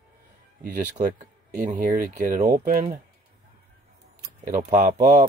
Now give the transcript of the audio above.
You just click in here to get it open. It'll pop up.